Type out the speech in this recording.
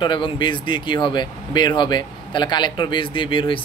এবং বেস দিয়ে কি হবে? বের হবে। তাহলে কালেক্টর বেস দিয়ে বের হয়েছে।